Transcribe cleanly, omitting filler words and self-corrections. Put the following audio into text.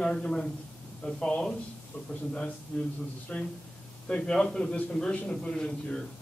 Argument that follows, so %s, view this as a string. Take the output of this conversion and put it into your